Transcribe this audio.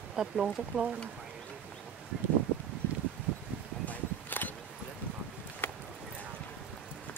ปรับลงสักร้อยนะ